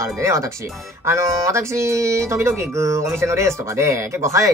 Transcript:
あるんでね、私。私、時々行くお店のレースとかで、結構早い。